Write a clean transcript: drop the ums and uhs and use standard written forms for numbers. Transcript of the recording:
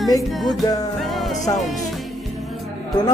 Make good sounds.